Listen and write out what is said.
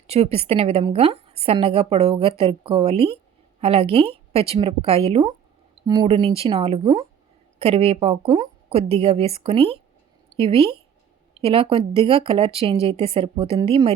చూపిస్తున్న విధంగా సన్నగా పొడవుగా తరుక్కోవాలి. అలాగే పచ్చిమిరపకాయలు 3 నుంచి 4, కరివేపాకు కొద్దిగా వేసుకుని ఇవి ఇలా కొద్దిగా కలర్ చేంజ్ అయితే సరిపోతుంది.